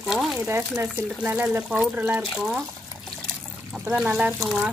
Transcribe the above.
இருக்கும். ரேஷன் அரிசின்றதுனால அதில் பவுட்ரெல்லாம் இருக்கும், அப்போ தான் நல்லாயிருக்கும்.